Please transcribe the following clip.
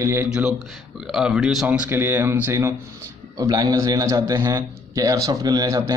लिए, जो लोग वीडियो सॉन्ग्स के लिए हमसे ब्लैंक लेना चाहते हैं या एयरसॉफ्ट गन लेना चाहते हैं।